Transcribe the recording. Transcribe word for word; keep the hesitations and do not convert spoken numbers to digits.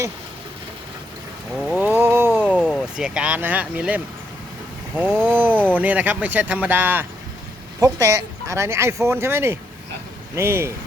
โอ้เสียการนะฮะ มีเล่ม โอ้นี่นะครับ ไม่ใช่ธรรมดา พกแต่อะไรนี่ iPhone ใช่ไหมนี่ นี่